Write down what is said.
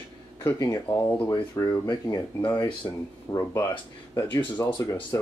Cooking it all the way through, making it nice and robust. That juice is also going to soak.